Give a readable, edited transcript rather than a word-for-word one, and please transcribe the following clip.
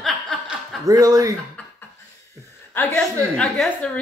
Really? I guess the